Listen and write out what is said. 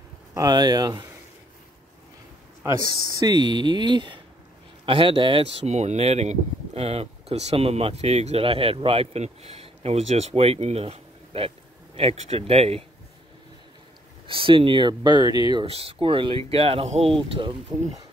I see I had to add some more netting because some of my figs that I had ripened and was just waiting that extra day. Senior Birdie or Squirrely got a hold of them.